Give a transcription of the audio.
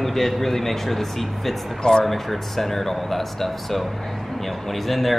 We did really make sure the seat fits the car, make sure it's centered, all that stuff. So, you know, when he's in there,